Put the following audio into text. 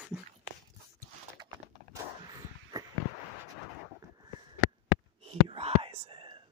He rises.